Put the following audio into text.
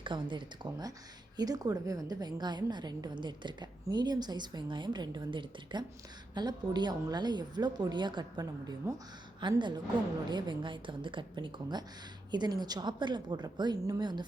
வந்து எடுத்துக்கோங்க. இது கூடவே வந்து வெங்காயம் நான் 2 வந்து எடுத்திருக்கேன். மீடியம் சைஸ் வெங்காயம் 2 வந்து எடுத்திருக்கேன். நல்லா பொடியாக, உங்களால் எவ்வளோ பொடியாக கட் பண்ண முடியுமோ அந்த அளவுக்கு உங்களுடைய வெங்காயத்தை வந்து கட் பண்ணிக்கோங்க. இதை நீங்கள் சாப்பரில் போடுறப்போ இன்னுமே வந்து